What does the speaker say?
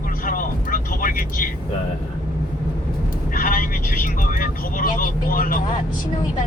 살아. 물론 더 벌겠지. 네. 하나님이 주신 거 외에 더 벌어서 뭐 하려고. 신호위반.